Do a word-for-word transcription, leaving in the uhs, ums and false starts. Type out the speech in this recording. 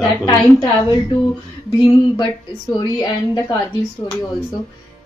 That time travel to Bhim Bhatt story and the Kargil story also.